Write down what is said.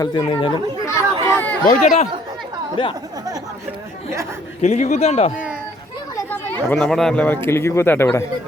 സ്ഥലത്ത് ചെന്ന് കഴിഞ്ഞാലും ബോയ് ചേട്ടാ ഇവിടെയാ കിലുക്കി കൂത്തുണ്ടോ? അപ്പം നമ്മുടെ നാട്ടിലെ പോലെ കിലുക്കി കൂത്താട്ടോ ഇവിടെ.